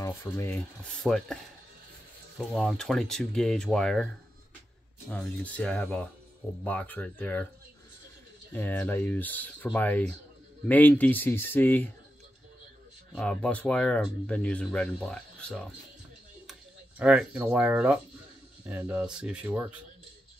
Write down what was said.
For me, a foot long, 22 gauge wire. As you can see, I have a whole box right there. And I use, for my main DCC bus wire, I've been using red and black. So, all right, gonna wire it up and see if she works.